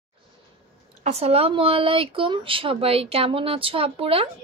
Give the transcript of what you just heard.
আসসালামু আলাইকুম, সবাই কেমন আছো আপুরা?